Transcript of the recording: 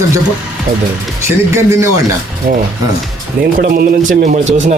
చెప్పు. అదే. శనిగ్గాని తినేవాడినా. నేను కూడా ముందు నుంచి మిమ్మల్ని చూసిన.